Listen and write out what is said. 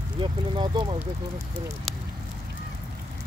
Ехали на дом, а здесь он хрен с ним.